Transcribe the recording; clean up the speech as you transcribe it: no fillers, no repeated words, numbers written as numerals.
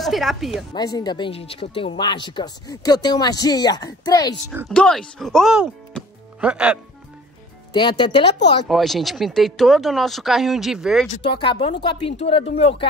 Terapia. Mas ainda bem, gente, que eu tenho mágicas, que eu tenho magia. 3, 2, 1. Tem até teleporte. Ó, gente, pintei todo o nosso carrinho de verde. Tô acabando com a pintura do meu carro.